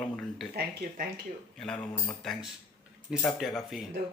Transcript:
வளமுடன்ட்டு. Thank you, thank you. எல்லாரும் ரொம்ப ரொம்ப thanks. நீ சாப்பிட்டியா காஃபி? இதோ.